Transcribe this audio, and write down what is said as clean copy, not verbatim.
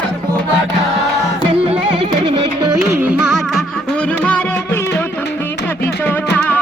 చెల్లే చెవినెట్టు ఈ మాట, ఊరు మారే తీరుతుంది ప్రతి చోట.